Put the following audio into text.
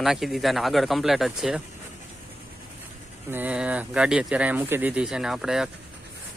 નાખી દીધા ને આગળ કમ્પ્લીટ જ છે. ને ગાડી અત્યારે અહીંયા મૂકી દીધી છે ને આપણે.